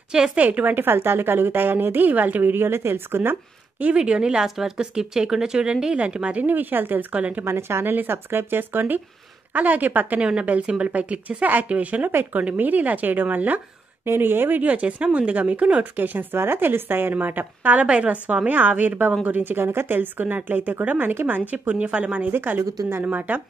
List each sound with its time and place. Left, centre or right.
0.1 s speech: centre
0.4 s a woman's voice: right
3.8 s a woman's voice: centre
6.4 s speech: right
7.4 s a woman's voice: right
7.9 s a woman's voice: right
12.1 s a woman's voice: right
12.4 s speech: right
14.0 s a woman's voice: right
14.6 s a woman's voice: right
16.0 s a woman's voice: right
17.7 s a woman's voice: right
21.1 s a woman's voice: right
21.4 s a woman's voice: right